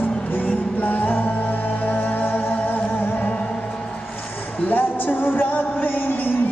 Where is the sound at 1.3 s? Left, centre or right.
Left.